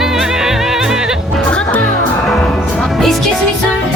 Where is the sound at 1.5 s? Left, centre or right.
Centre.